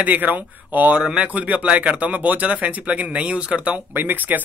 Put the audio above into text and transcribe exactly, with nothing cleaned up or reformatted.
देख रहा हूँ और मैं खुद भी अप्लाई करता हूँ। मैं बहुत ज्यादा फैंसी प्लगइन नहीं यूज करता हूँ भाई, मिक्स कैसा।